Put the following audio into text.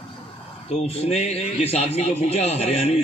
तो उसने जिस आदमी को पूछा, हरियाणवी।